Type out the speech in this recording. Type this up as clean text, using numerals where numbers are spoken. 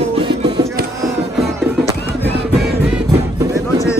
De noche.